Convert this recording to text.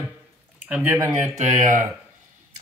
I'm giving it a